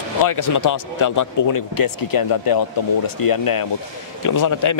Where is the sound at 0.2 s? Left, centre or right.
Left.